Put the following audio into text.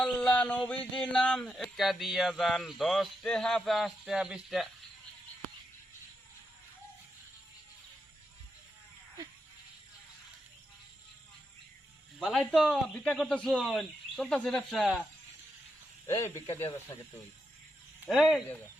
আল্লাহ নবীজির নাম একা দিয়া যান, 10 টাকা 5 টাকা 20 টাকা। বালাই তো ভিক্ষা করতেছুন, চলতেছে ব্যবসা। এই ভিক্ষা দিয়া যাস নাকি তুই? এই। দিয়া যা।